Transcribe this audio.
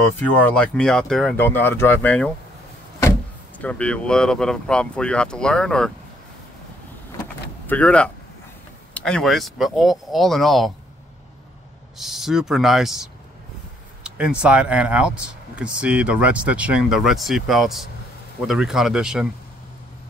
If you are like me out there and don't know how to drive manual, it's going to be a little bit of a problem for you. You have to learn or figure it out. Anyways, but all in all, super nice inside and out. You can see the red stitching, the red seat belts with the Recon Edition.